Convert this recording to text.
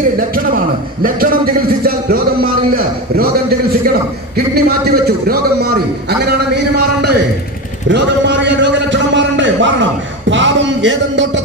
ലക്ഷണമാണ്. ലക്ഷണം ചികിത്സിച്ചാൽ രോഗം മാറില്ല, രോഗം ചികിത്സിക്കണം. കിഡ്നി മാറ്റിവെച്ചു, രോഗം മാറി. അങ്ങനെയാണ് നീര് മാറണ്ടേ? രോഗം മാറിയാൽ രോഗലക്ഷണം മാറണ്ടേ? മാറണം. പാപം ഏദൻ തോട്ട.